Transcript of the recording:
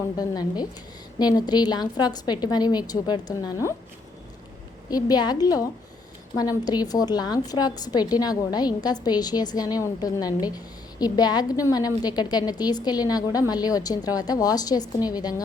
ఉంటుందండి. నేను 3 long frocks పెట్టి మరీ మీకు చూపెడుతున్నాను. ఈ బ్యాగ్లో మనం 3-4 లాంగ్ ఫ్రాక్స్ పెట్టినా కూడా ఇంకా స్పేషియస్గానే ఉంటుందండి. ఈ బ్యాగ్ను మనం ఎక్కడికైనా తీసుకెళ్ళినా కూడా మళ్ళీ వచ్చిన తర్వాత వాష్ చేసుకునే విధంగా.